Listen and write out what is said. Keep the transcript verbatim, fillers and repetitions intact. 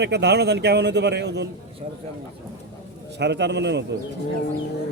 একটা ধারণা দেন কেমন হতে পারে ওজন? সাড়ে চার মনের মতো।